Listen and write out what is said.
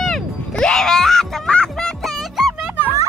Wie wil de wat met de.